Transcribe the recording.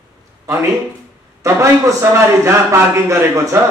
अनि तपाईको सवारी जहाँ पार्किङ गरेको छ।